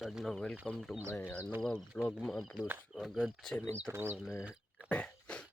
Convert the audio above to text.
આજનો welcome to my નવા બ્લોગમાં આપણું સ્વાગત છે મિત્રો. અને